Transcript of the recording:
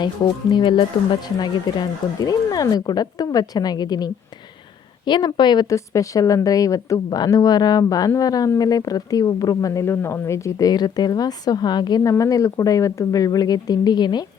I hope ನೀವೆಲ್ಲ ತುಂಬ ಚೆನ್ನಾಗಿದ್ದೀರಾ ಅನ್ಕೊತೀನಿ. ನಾನು ಕೂಡ ತುಂಬ ಚೆನ್ನಾಗಿದ್ದೀನಿ. ಏನಪ್ಪ ಇವತ್ತು ಸ್ಪೆಷಲ್ ಅಂದರೆ, ಇವತ್ತು ಭಾನುವಾರ. ಭಾನುವಾರ ಅಂದಮೇಲೆ ಪ್ರತಿಯೊಬ್ಬರು ಮನೇಲೂ ನಾನ್ ವೆಜ್ ಇದ್ದೇ ಇರುತ್ತೆ ಅಲ್ವಾ? ಸೊ ಹಾಗೆ ನಮ್ಮನೇಲೂ ಕೂಡ ಇವತ್ತು ಬೆಳಗ್ಗೆ ತಿಂಡಿಗೇನೆ.